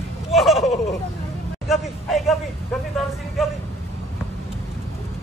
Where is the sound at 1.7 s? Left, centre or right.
Centre.